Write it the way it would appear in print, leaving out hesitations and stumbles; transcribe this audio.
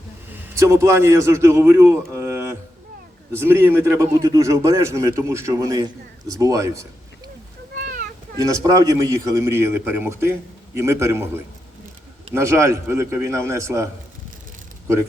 В цьому плані я завжди говорю, з мріями треба бути дуже обережними, тому що вони збуваються. І насправді ми їхали, мріяли перемогти, і ми перемогли. На жаль, велика війна внесла корективи.